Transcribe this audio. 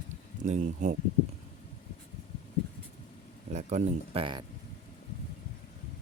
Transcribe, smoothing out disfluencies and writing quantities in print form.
16 แล้วก็ 18